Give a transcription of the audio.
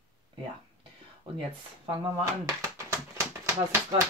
Ja, und jetzt fangen wir mal an. Was ist gerade